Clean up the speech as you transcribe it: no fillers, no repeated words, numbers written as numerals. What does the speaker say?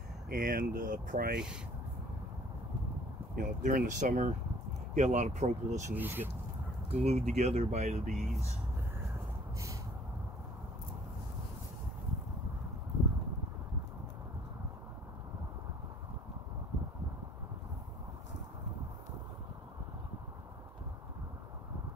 And pry, you know, during the summer, get a lot of propolis, and these get glued together by the bees.